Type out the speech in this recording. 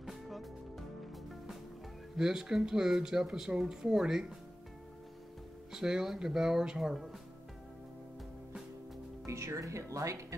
This concludes episode 40, Sailing to Bowers Harbor. Be sure to hit like.